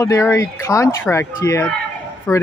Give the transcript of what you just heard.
Dairy contract yet for